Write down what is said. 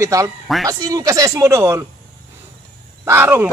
Hospital, pasin kases mo doon. Tarong.